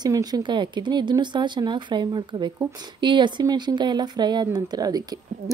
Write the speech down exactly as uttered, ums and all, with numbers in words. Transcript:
ಹಸಿಮೆಣ್ಸಿನ್ಕಾಯಿ ಹಾಕಿದ್ದೀನಿ. ಇದನ್ನು ಸಹ ಚೆನ್ನಾಗಿ ಫ್ರೈ ಮಾಡ್ಕೋಬೇಕು. ಈ ಹಸಿಮೆಣ್ಸಿನ್ಕಾಯಿ ಎಲ್ಲ ಫ್ರೈ ಆದ ನಂತರ ಅದಕ್ಕೆ.